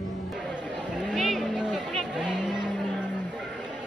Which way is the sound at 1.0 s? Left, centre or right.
Centre.